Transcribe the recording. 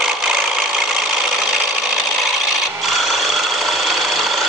(no speech)